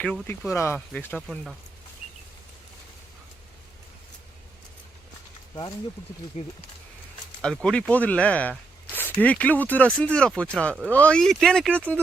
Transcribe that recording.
கீழே ஊற்றிக்கு போறா, வேஸ்ட்டாக பண்ணா. வேற எங்கேயோ பிடிச்சிட்டு இருக்குது. அது கொடி போகுது இல்ல. ஏய், கீழே ஊத்துறா, சிந்துரா, போச்சுடா. ஓய், தேனை கீழே சிந்து.